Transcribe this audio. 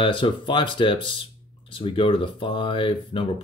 So 5 steps. So we go to the 5 number.